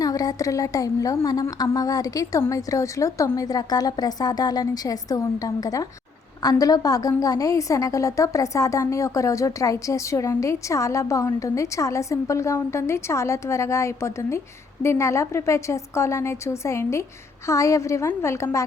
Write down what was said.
నవరాత్రుల టైంలో మనం అమ్మవారికి 9 రోజులు 9 రకాల ప్రసాదాలని చేస్తూ ఉంటాం కదా. అందులో భాగంగానే ఈ శనగలతో ప్రసాదాన్ని ఒకరోజు ట్రై చేసి చూడండి. చాలా బాగుంటుంది, చాలా సింపుల్గా ఉంటుంది, చాలా త్వరగా అయిపోతుంది. దీన్ని ఎలా ప్రిపేర్ చేసుకోవాలనేది చూసేయండి. Hi everyone, welcome back.